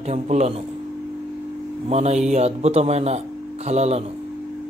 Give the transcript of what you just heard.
టెంపుల్లను, మన ఈ అద్భుతమైన కళలను.